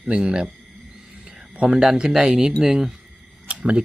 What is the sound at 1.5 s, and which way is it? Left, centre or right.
Speech, right.